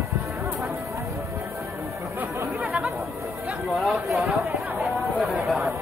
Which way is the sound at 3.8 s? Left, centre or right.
Centre.